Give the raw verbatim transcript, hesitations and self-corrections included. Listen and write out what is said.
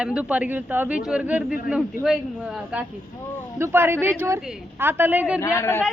आम्ही दुपारी गेलो तेव्हा बीचवर गर्दीच नव्हती. होय म- काकी, दुपारी बीचवर आता लय गर्दी. आता.